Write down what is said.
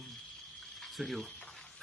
Studio.